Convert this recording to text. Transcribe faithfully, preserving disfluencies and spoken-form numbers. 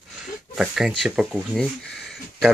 Tak kręci się po kuchni.